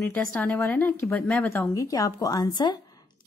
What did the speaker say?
Test आने वाले हैं ना, कि मैं बताऊंगी कि आपको आंसर।